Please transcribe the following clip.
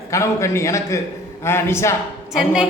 கனவு கண்ணி எனக்கு நிஷா. சென்னை.